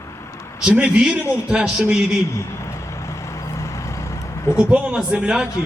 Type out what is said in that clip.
Чи ми віримо в те, що ми є вільні? Окупована земля.